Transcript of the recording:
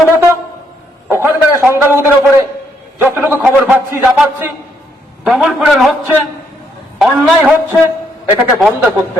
মতো ওখানকার সংখ্যালঘুদের ওপরে যতটুকু খবর পাচ্ছি, যা পাচ্ছি, দমন পীড়ন হচ্ছে, অন্যায় হচ্ছে, এটাকে বন্ধ করতে।